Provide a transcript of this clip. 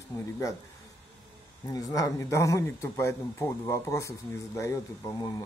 Ну, ребят, не знаю, мне давно никто по этому поводу вопросов не задает, и, по-моему,